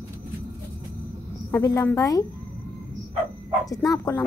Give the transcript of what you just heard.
अभी लंबाई जितना आपको लंबाई।